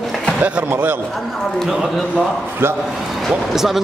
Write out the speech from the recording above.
آخر مرة يلا. نقعد نطلع. لا اسمع.